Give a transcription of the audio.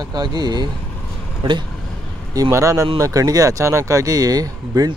ಅಚಾನಕ್ಕಾಗಿ ನೋಡಿ, ಈ ಮರ ನನ್ನ ಕಣ್ಣಿಗೆ ಅಚಾನಕ್ಕಾಗಿ.